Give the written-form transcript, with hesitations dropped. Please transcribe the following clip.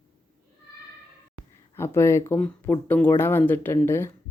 അപ്പോഴേക്കും പുട്ടും കൂടെ വന്നിട്ടുണ്ട്.